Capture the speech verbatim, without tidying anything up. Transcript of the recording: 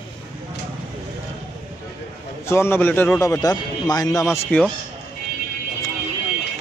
চুয়ান্ন ব্লেডের rotavator Mahinda Maschio.